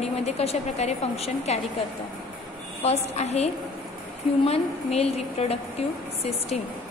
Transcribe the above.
बॉडीमध्ये कशा प्रकारे फंक्शन कॅरी करतं. फर्स्ट आहे human male reproductive system.